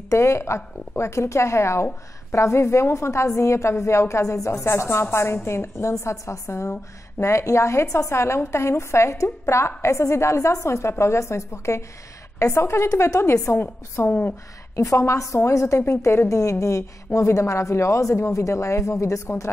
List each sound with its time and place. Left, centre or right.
0.1 s a woman's voice: left
13.2 s a woman's voice: left
15.0 s a woman's voice: left